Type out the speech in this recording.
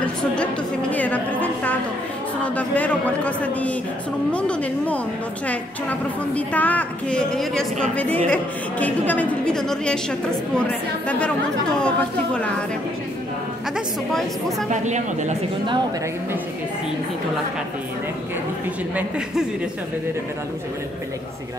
Il soggetto femminile rappresentato sono davvero qualcosa di... sono un mondo nel mondo, cioè c'è una profondità che io riesco a vedere che indubbiamente il video non riesce a trasporre, davvero molto particolare. Adesso poi, scusa. Parliamo della seconda opera che invece si intitola Catene, che difficilmente si riesce a vedere per la luce, quella del plexiglass.